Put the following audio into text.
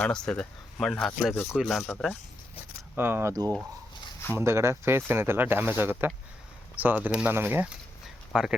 ಕಾಣಿಸ್ತಿದೆ. ಮಣ್ಣು ಹಾಕಲೇಬೇಕು, ಇಲ್ಲ ಅಂತಂದರೆ ಅದು ಮುಂದೆಗಡೆ ಫೇಸ್ ಏನಿದೆಲ್ಲ ಡ್ಯಾಮೇಜ್ ಆಗುತ್ತೆ. ಸೊ ಅದರಿಂದ ನಮಗೆ ಮಾರ್ಕೆಟ್.